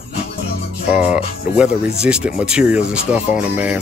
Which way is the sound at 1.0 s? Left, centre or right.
Centre.